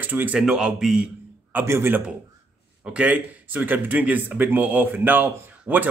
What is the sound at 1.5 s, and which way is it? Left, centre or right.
Speech, right.